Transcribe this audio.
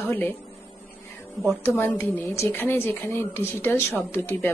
তাহলে বর্তমান দিনে যেখানে যেখানে ডিজিটাল শব্দটি।